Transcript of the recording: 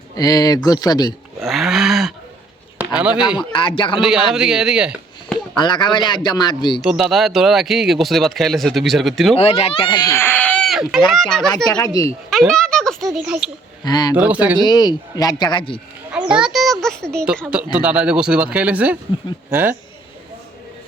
এ গোস্ত দি। আনাফি। আজ খামো। এদিকে আনাফি, এদিকে এদিকে। আল্লাহ খাবাইলে আজ মাছ দি। তোর দাদা তোরা রাখি গোস্ত দিয়ে ভাত খাইলেছে, তুই বিচার করতি নো? ওই রাত খাচ্ছি, রাত খাচ্ছি। আমরা তো গোস্ত দিয়ে খাইছি। হ্যাঁ। তোরা গোস্ত গোস্ত দি রাত খাচ্ছি। আমরা তো গোস্ত দিয়ে খাবো। তো দাদা যে গোস্ত দিয়ে ভাত খাইলেছে, হ্যাঁ।